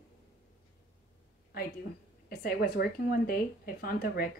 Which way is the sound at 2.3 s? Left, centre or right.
Left.